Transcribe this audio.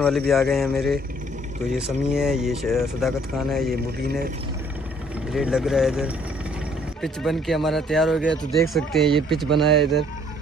वाले भी आ गए हैं मेरे। तो ये समी है, ये सदाकत खान है, ये मुबीन है। ब्लेड लग रहा है इधर। पिच बन के हमारा तैयार हो गया। तो देख सकते हैं ये पिच बना है इधर।